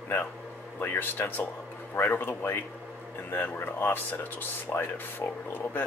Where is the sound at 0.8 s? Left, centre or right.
Left.